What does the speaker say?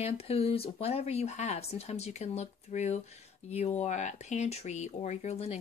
Shampoos, whatever you have. Sometimes you can look through your pantry or your linen